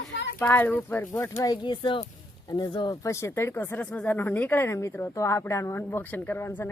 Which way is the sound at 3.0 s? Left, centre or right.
Left.